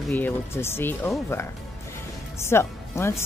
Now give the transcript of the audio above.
Be able to see over. So let's